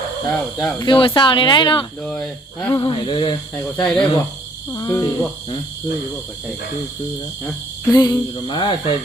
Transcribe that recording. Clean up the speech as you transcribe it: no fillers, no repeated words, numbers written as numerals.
เจ้าเจ้า คือว่าเช้านี่ได้เนาะ โดยฮะ ให้เลยเลย ให้เขาใช้ได้บ่คืออยู่บ่ ฮะ คืออยู่บ่เขาใช้ คือแล้ว ฮะ คืออยู่มาใส่